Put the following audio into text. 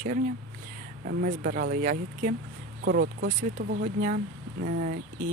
Червня ми збирали ягідки короткого світового дня. І